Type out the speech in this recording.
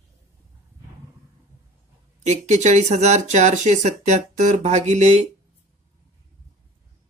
41,477 भागिले.